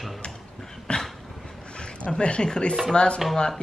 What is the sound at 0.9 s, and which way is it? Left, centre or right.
Dog, left.